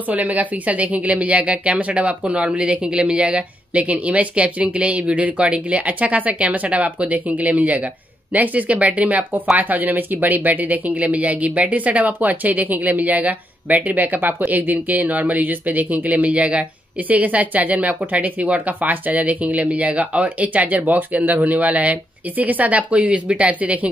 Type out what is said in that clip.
16 megapixel देखने के लिए मिल जाएगा। कैमरा सेटअप आपको नॉर्मली देखने के लिए मिल जाएगा, लेकिन इमेज कैप्चरिंग के लिए, वीडियो रिकॉर्डिंग के लिए अच्छा खासा कैमरा सेटअप आपको देखने के लिए मिल जाएगा। नेक्स्ट इसके बैटरी में आपको 5000 mAh की बड़ी बैटरी देखने के लिए मिल जाएगी। बैटरी सेटअप आपको अच्छा ही देखने के लिए मिल जाएगा। बैटरी बैकअप आपको एक दिन के नॉर्मल यूजेस पे देखने के लिए मिल जाएगा। इसी के साथ चार्जर में आपको 33 वाट का फास्ट चार्जर देखने के लिए मिल जाएगा और एक चार्जर बॉक्स के अंदर होने वाला है। इसी के साथ आपको USB type से देखने।